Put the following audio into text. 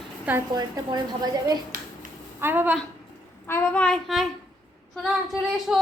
তারপরেরটা পরে ভাবা যাবে। আয় বাবা, আয় বাবা, আয় আয় সোনা, চলে এসো।